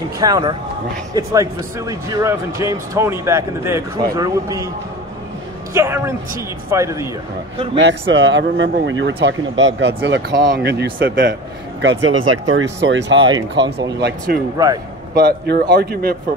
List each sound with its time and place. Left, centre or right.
0.2 s speech: centre
5.7 s a man's voice: centre
8.1 s speech: right
14.0 s a man's voice: right